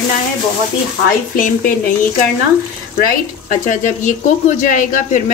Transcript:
है, बहुत ही high flame पे नहीं करना, राइट। अच्छा, जब ये कुक हो जाएगा फिर मैं